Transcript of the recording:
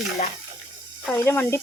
ഇല്ല. അപ്പം അതിൽ വണ്ടി.